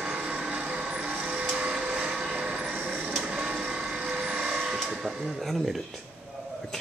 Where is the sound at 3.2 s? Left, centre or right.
Centre.